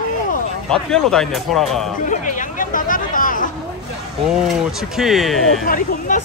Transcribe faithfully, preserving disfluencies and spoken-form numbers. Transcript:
맛별로 다 있네, 소라가. 그러게, 양념 다 다르다. 오, 치킨. 오, 다리 겁나.